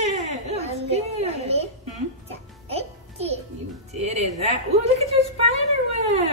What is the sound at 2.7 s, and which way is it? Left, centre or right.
Music, centre.